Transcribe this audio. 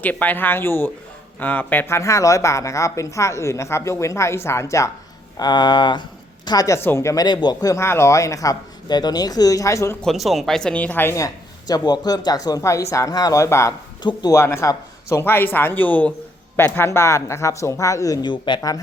เก็บปลายทางอยู่ 8,500 บาทนะครับ เป็นภาคอื่นนะครับ ยกเว้นภาคอีสานจะ ค่าจัดส่งจะไม่ได้บวกเพิ่ม 500 นะครับ แต่ตัวนี้คือใช้ขนส่งไปรษณีย์ไทยเนี่ยจะบวกเพิ่มจากโซนภาคอีสาน 500 บาททุกตัวนะครับ ส่งภาคอีสานอยู่ 8,000 บาทนะครับ ส่งภาคอื่นอยู่